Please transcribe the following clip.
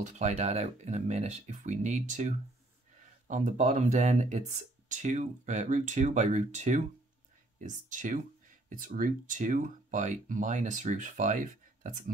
Multiply that out in a minute if we need to. On the bottom then, it's root 2 by root 2 is 2. It's root 2 by minus root 5. That's